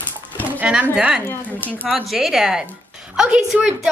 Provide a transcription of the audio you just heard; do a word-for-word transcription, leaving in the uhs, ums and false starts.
And I'm done. We can call J-Dad. Okay, so we're done.